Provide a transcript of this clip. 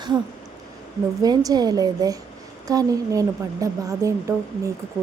నువ్వేం చేయలేదే. కానీ నేను పడ్డ బాధేంటో నీకు.